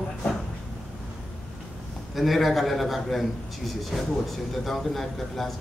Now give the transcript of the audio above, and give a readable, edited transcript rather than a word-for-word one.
Dene irail kalelapak rehn Sises, ia duwe, sen doadoahngki naip kedlahs?